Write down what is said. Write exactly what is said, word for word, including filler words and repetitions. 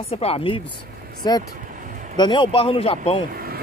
Passa para amigos, certo? Daniel Barro no Japão.